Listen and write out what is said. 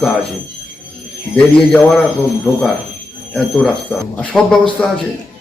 আছে, বেরিয়ে যাওয়ার আর ঢোকার এত রাস্তা, আর সব ব্যবস্থা আছে।